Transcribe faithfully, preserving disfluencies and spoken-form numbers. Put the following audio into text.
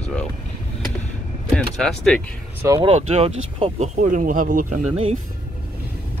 As well. Fantastic. So what I'll do, I'll just pop the hood and we'll have a look underneath.